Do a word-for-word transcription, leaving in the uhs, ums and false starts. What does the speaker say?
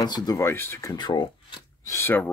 It's a device to control several.